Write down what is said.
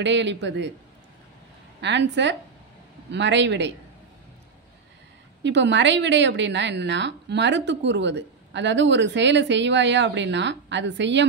விடையளிப்பது. Answer மறைவிடை. இப்போ மறைவிடை அப்படின்னா என்னென்னா மறுத்து கூறுவது. அதாவது ஒரு செயலை செய்வாயா அப்படின்னா அது செய்ய